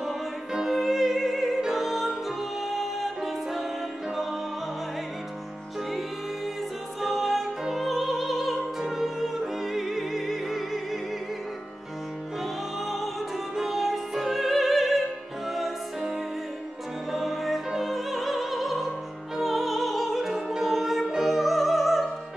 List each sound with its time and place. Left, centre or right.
0.0 s music: centre
5.9 s music: centre
12.8 s music: centre
17.1 s music: centre
17.6 s opera: centre
19.3 s music: centre